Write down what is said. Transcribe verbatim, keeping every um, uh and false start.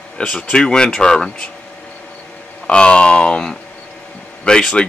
This is two wind turbines. Um, basically.